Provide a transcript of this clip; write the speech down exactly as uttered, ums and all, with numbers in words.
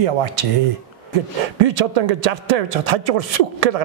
Яваач. Гэт би ч одоо ингээд жартай явж байхад хажуугаар сүх гэл.